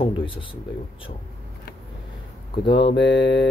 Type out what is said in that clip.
요청도 있었습니다. 요청. 그 다음에.